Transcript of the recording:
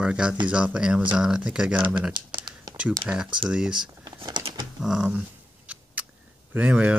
I got these off of Amazon. I think I got them in two packs of these. But anyway,